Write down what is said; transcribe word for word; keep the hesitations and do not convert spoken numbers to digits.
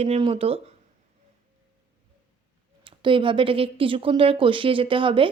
মতো। তো এইভাবে এটাকে কিছুক্ষণ ধরে কষিয়ে যেতে হবে।